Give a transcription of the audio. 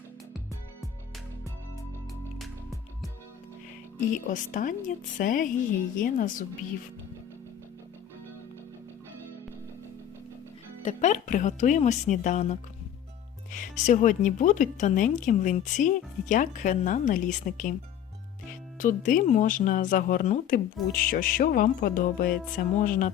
І останнє – це гігієна зубів. Тепер приготуємо сніданок. Сьогодні будуть тоненькі млинці, як на налісники. Туди можна загорнути будь-що, що вам подобається. Можна